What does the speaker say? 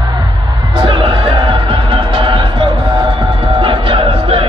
Till I die. Let's go. You gotta stay.